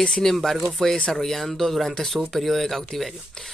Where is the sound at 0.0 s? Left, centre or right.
Centre.